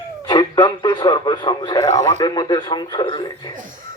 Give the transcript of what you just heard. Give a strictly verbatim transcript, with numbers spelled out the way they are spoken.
ছিদ্দন্তে সর্বসংশয়, আমাদের মধ্যে সংশয় রয়েছে।